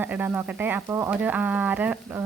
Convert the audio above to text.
ഇടാൻ നോക്കട്ടെ. അപ്പോൾ ഒരു അര